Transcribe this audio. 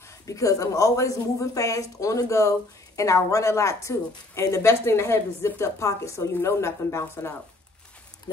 Because I'm always moving fast on the go, and I run a lot too. And the best thing to have is zipped up pockets so you know nothing bouncing out.